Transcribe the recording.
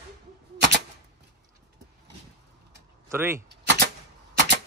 3.